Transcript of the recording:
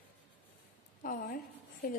और फिर।